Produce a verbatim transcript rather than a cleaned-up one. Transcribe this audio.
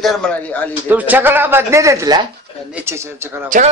Derim Ali, Ali Dur Çakal Ahmet ne dedi lan? Ya ne çeçen Çakal Ahmet? Çakal.